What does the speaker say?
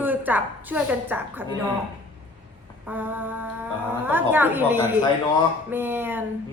คือจับช่วยกันจับค่ะพี่น้อง ป๊า ต้องดยาวอีหลี ขอบคุณพอกันใช้เนาะ แมน